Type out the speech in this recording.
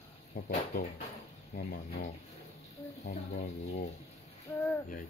パパとママのハンバーグを焼い